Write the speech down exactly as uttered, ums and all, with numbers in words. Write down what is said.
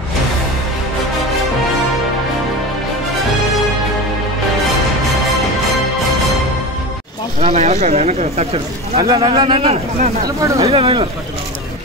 అన్న, వెనక వెనక. అಲ್ಲ అల్ల అల్ల అల్ల.